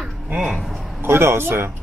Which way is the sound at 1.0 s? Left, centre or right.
Right.